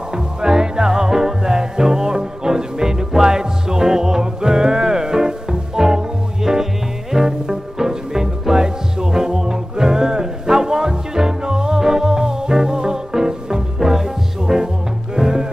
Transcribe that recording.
Right out that door, 'cause you made me quite sore, girl. Oh yeah, 'cause you made me quite sore, girl. I want you to know, 'cause you made me quite sore, girl.